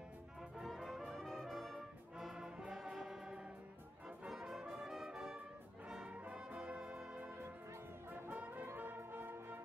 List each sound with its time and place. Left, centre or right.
0.4 s brass instrument: centre
2.7 s music: centre
4.3 s brass instrument: centre
8.1 s brass instrument: right
8.7 s music: right